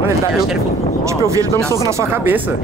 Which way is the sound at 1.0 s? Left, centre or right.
Right.